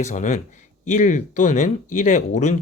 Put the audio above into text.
에서는 1 또는 1의 오른.